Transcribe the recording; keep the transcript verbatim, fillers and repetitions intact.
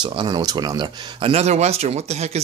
So I don't know what's going on there. Another Western. What the heck is